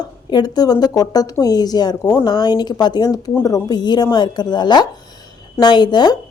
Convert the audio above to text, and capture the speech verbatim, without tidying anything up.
எடுத்து வந்து கொட்டுறதுக்கும் ஈஸியாக இருக்கும். நான் இன்றைக்கி பார்த்தீங்கன்னா இந்த பூண்டு ரொம்ப ஈரமாக இருக்கிறதால நான் இதை